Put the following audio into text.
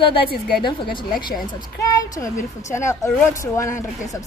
So that is, guys, don't forget to like, share and subscribe to my beautiful channel. Road to 100K.